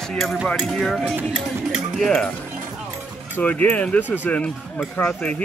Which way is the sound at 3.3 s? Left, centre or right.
Left.